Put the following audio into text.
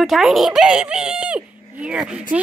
Tiny baby! Here.